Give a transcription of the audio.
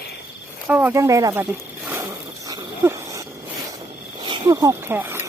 เอาออกจังไดล่ะบัดนี้ คือหกแท้